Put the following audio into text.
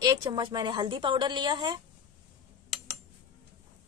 1 चम्मच मैंने हल्दी पाउडर लिया है।